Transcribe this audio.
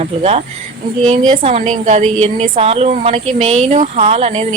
అన్నట్లుగా ఇంకేం చేసామండి, ఇంకా అది ఎన్నిసార్లు మనకి మెయిన్ హాల్ అనేది.